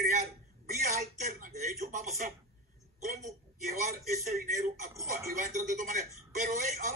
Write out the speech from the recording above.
Crear vías alternas, que de hecho va a pasar, cómo llevar ese dinero a Cuba y va a entrar de todas maneras. Pero ahora.